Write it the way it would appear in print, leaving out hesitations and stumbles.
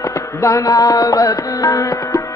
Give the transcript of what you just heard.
बनावत।